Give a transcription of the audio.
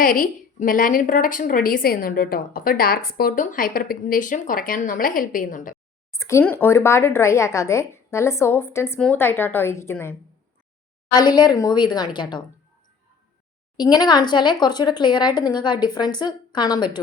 അരി melanin production reduce ചെയ്യുന്നുണ്ട് കേട്ടോ. അപ്പോൾ ഡാർക്ക് സ്പോട്ടും ഹൈപ്പർ പിഗ്മെന്റേഷനും കുറയ്ക്കാനും നമ്മളെ ഹെൽപ്പ് ചെയ്യുന്നുണ്ട്. സ്കിൻ ഒരുപാട് ഡ്രൈ ആക്കാതെ നല്ല soft and smooth ആയിട്ടാട്ടോ ഇരിക്കുന്നത്. കാലിലെ റിമൂവ് ചെയ്ത് കാണിക്കാം കേട്ടോ. ഇങ്ങനെ കാണിച്ചാലേ കുറച്ചുകൂടെ ക്ലിയർ ആയിട്ട് നിങ്ങൾക്ക് ആ ഡിഫറൻസ് കാണാൻ പറ്റുള്ളൂ.